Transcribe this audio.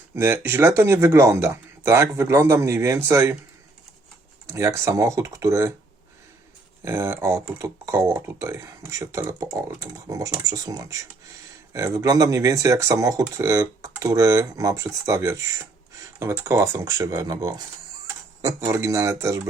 Źle to nie wygląda, tak? Wygląda mniej więcej jak samochód, który. O, tu to koło tutaj mu się o, to chyba można przesunąć. Wygląda mniej więcej jak samochód, który ma przedstawiać. Nawet koła są krzywe, no bo w oryginale też.